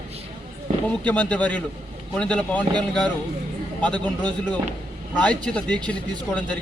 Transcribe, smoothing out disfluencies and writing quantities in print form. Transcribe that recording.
ఉప ముఖ్యమంత్రి వర్యులు కొణిదెల పవన్ కళ్యాణ్ గారు 11 రోజులు ప్రాయశ్చిత దీక్షని తీసుకోవడం జరిగింది.